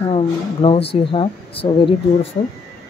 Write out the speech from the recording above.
Blouse you have, so very beautiful.